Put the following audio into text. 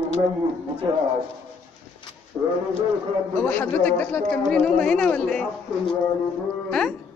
الميت بتاعه. ولذلك رب هو حضرتك داخله تكملي نومه هنا ولا إيه؟ حق الوالدين. ها؟